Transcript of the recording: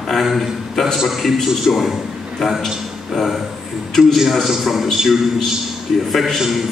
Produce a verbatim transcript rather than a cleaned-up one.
And that's what keeps us going, that uh, enthusiasm from the students, the affection.